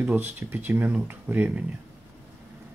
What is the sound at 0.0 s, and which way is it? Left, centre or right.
Speech, right.